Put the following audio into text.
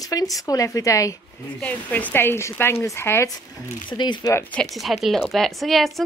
He's going to school every day. He's going for a stage to bang his head. So these will protect his head a little bit. So yeah, some